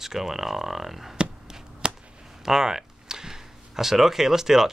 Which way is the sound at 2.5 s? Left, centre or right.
Centre.